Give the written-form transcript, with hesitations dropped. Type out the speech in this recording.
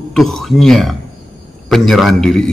Utuhnya penyerahan diri.